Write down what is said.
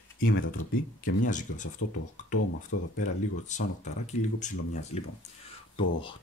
Η μετατροπή, και μοιάζει κιόλας αυτό το 8 με αυτό εδώ πέρα λίγο σαν οκταράκι, λίγο ψιλομοιάζει. Λοιπόν, το